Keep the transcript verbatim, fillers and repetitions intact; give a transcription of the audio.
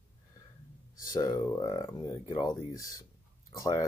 So uh, I'm gonna get all these class.